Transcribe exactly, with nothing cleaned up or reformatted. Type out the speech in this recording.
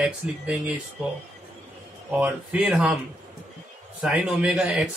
X लिख देंगे इसको, और फिर हम sine omega x.